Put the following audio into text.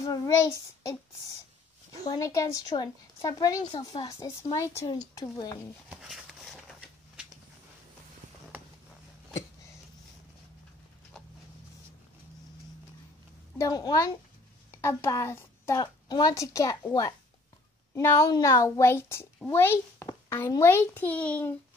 A race. It's one against one. Stop running so fast. It's my turn to win. Don't want a bath. Don't want to get wet. No, no, wait, wait. I'm waiting.